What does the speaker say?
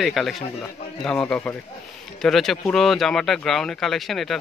এই কালেকশনগুলো ধামাকা অফারে। তো এটা হচ্ছে পুরো জামাটা গ্রাউন্ডের কালেকশন। এটার।